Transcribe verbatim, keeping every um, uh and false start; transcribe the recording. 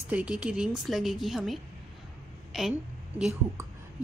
इस तरीके की रिंग्स लगेगी हमें एंड ये हुक।